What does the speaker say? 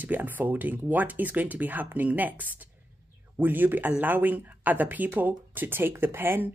To be unfolding? What is going to be happening next? Will you be allowing other people to take the pen?